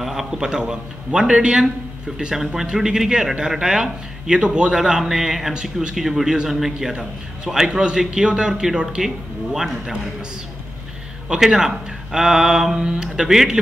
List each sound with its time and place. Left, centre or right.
0.0 s a man's voice: centre
11.2 s a man's voice: centre